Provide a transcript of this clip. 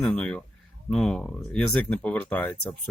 Ну, язик не повертається абсолютно.